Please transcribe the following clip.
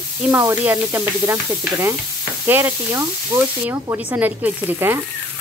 கீமா ஒரு 250 கிராம் சேர்த்துக்கிறேன். கேரட்டையும் கோஸையும் பொடிசாக நறுக்கி வச்சுருக்கேன்.